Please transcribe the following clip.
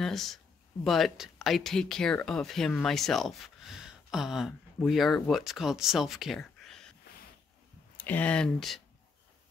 But I take care of him myself. We are what's called self-care. And